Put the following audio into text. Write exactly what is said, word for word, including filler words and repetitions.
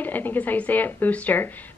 I think is how you say it, Booster.